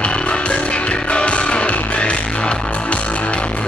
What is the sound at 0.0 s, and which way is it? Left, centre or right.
Music, left.